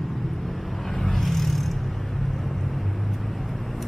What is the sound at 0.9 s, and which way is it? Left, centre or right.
Vehicle, centre.